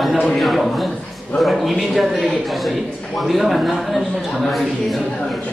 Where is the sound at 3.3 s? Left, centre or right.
Centre.